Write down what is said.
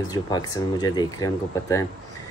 जो पाकिस्तान में मुझे देख रहे हैं उनको पता है।